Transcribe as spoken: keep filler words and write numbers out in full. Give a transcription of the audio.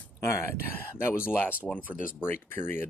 All right, that was the last one for this break period.